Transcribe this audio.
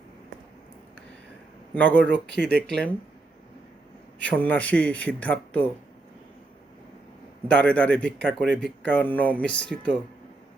নগররক্ষী দেখলেন সন্ন্যাসী সিদ্ধার্থ দ্বারে দ্বারে ভিক্ষা করে ভিক্ষান্ন মিশ্রিত।